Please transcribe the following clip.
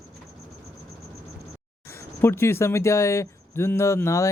पुढची समिती आहे जुन्नर नारायण.